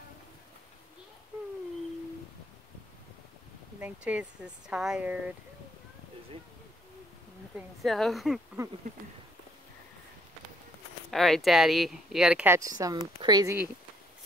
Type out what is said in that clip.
I think Chase is tired. Is he? I think so. All right, Daddy, you got to catch some crazy.